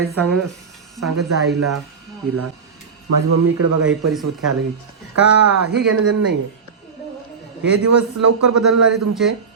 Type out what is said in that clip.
सांगत जा आईला, तिला. माझी मम्मी इकडे बघा, हे परिसोबत खेळायला गेली का? हे घेणं देणं नाही. हे दिवस लवकर बदलणार आहे तुमचे.